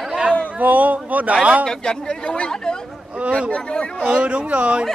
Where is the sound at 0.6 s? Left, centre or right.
Right.